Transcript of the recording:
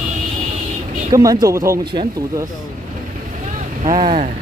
根本走不通，全堵着。哎。